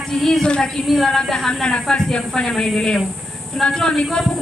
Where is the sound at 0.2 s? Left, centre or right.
Centre.